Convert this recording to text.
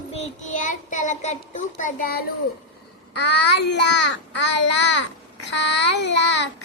BTR తలకట్టు పదాలు. ఆలా అలా, ఖాలా.